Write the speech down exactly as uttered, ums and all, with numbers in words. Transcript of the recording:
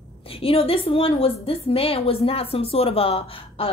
You know, this one was, this man was not some sort of a, a